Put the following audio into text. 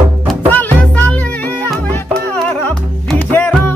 साले साले आवे परब रिझेरा।